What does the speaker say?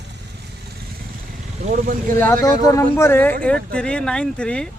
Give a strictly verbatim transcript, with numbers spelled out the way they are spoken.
Road बंद केला. यादवचा number आहे eight three nine three.